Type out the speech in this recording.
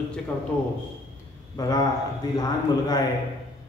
करतो. बघा, अगदी लहान मुलगा आहे.